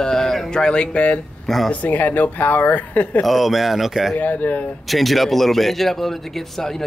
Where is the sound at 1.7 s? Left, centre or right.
Left.